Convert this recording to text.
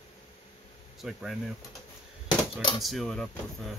It's like brand new. So I can seal it up with a